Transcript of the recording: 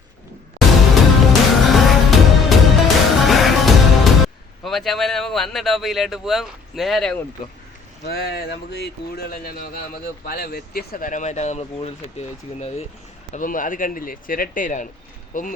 അപ്പോൾ മച്ചാന്മാരെ, നമുക്ക് വന്ന ടോപ്പിക്കിലോട്ട് പോകാം, നേരെ അങ്ങോട്ട് പോകാം. അപ്പോൾ നമുക്ക് ഈ കൂടുകളെല്ലാം നോക്കാം. നമുക്ക് പല വ്യത്യസ്ത തരമായിട്ടാണ് നമ്മൾ കൂടുതൽ സെറ്റ് ചെയ്ത് വെച്ചിരിക്കുന്നത്. അപ്പം അത് കണ്ടില്ലേ, ചിരട്ടയിലാണ്. അപ്പം.